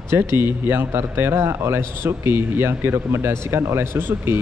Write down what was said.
Jadi yang tertera oleh Suzuki, yang direkomendasikan oleh Suzuki